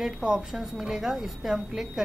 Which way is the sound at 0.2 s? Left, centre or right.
Centre.